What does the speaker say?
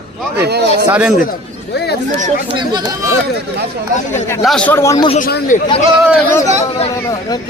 Sudden. Last shot, one more shot, sudden.